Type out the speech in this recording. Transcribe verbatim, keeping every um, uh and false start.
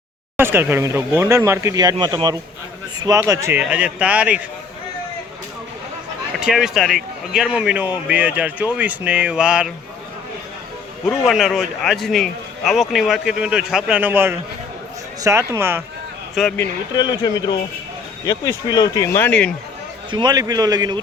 નમસ્કાર ખેડૂત મિત્રો, ગોંડલ માર્કેટ યાર્ડમાં તમારું સ્વાગત છે. આજે તારીખ અઠ્યાવીસ તારીખ અગિયારમો મહિનો બે હજાર ચોવીસને વાર ગુરુવારના રોજ આજની આવકની વાત કરીએ તો મિત્રો, છાપરા નંબર સાતમાં સોયાબીન ઉતરેલું છે મિત્રો. એકવીસ કિલોથી માંડીને ચુમ્માલીસ કિલો લગીને.